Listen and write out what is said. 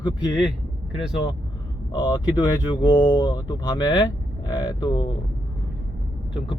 급히. 그래서 기도해주고 또 밤에 또 좀.